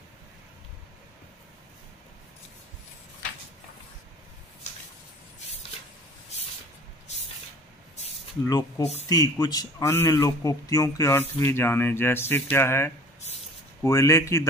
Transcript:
लोकोक्ति, कुछ अन्य लोकोक्तियों के अर्थ भी जाने, जैसे क्या है, कोयले की।